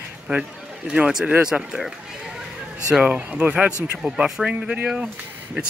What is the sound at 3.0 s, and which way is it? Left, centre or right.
Speech, centre.